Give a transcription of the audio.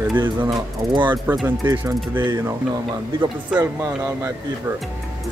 There's an award presentation today, you know. No, man, big up yourself, man, all my people.